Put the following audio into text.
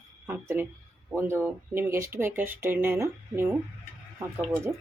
ಹಾಕ್ತೀನಿ. ಒಂದು ನಿಮ್ಗೆ ಎಷ್ಟು ಬೇಕಷ್ಟು ಎಣ್ಣೆನ ನೀವು ಹಾಕ್ಕೋಬೋದು.